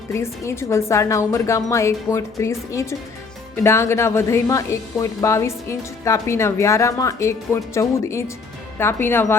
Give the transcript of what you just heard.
30 inch, વલસાડના ઉમરગામમાં 1.30 inch, ડાંગના વધઈમાં 1.22 inch, તાપીના વ્યારામાં 1.14 inch, તાપીના.